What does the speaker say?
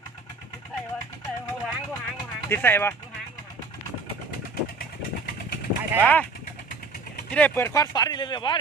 ติดใส่วะ ติดใส่ปะ ดูหางดูหาง มา ที่ได้เปิดคอร์สสอนอีกเลยเหรอวะ